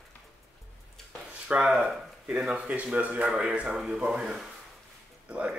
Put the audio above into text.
Subscribe, hit that notification bell so y'all know every time we get up on here. Like.